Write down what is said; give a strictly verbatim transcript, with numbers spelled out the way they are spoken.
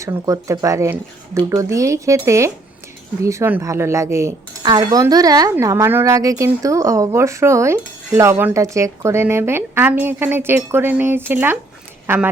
করতে পারেন, দুটো দিয়েই খেতে ভীষণ ভালো লাগে। আর বন্ধুরা, নামানোর আগে কিন্তু অবশ্যই লবণটা চেক করে নেবেন। আমি এখানে চেক করে নিয়েছিলাম। আমার।